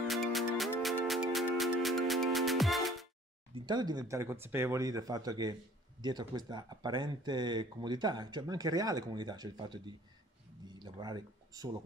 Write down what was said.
Intanto diventare consapevoli del fatto che dietro a questa apparente comodità, cioè ma anche reale comodità, cioè il fatto di lavorare solo.